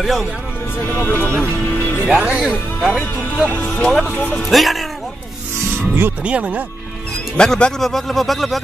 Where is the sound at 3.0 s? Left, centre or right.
Left.